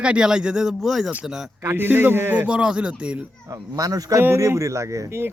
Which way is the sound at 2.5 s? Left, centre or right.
Centre.